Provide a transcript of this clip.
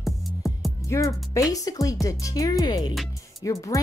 You're basically deteriorating. Your brain.